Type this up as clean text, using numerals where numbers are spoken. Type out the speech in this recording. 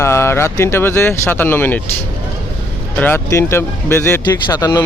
রাত 3টা বেজে 57 মিনিট, রাত 3টা বেজে ঠিক 57।